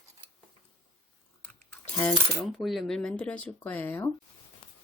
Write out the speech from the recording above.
자연스러운 볼륨을 만들어 줄 거예요.